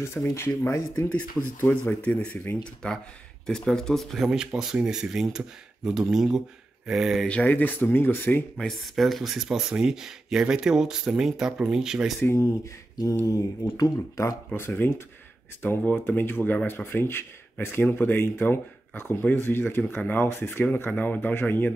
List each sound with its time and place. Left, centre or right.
0.0 s speech: left
1.0 s speech: centre
4.3 s speech: centre
7.2 s speech: left
8.5 s speech: centre
12.2 s speech: left
13.2 s speech: left
14.7 s speech: left